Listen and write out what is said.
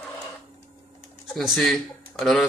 As you can see, I don't know.